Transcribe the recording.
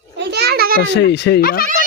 তো সেই সেই না?